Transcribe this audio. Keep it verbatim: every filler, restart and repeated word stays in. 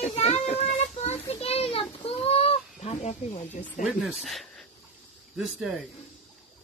Is everyone supposed to get in the pool? Not everyone, just Witnessed this day.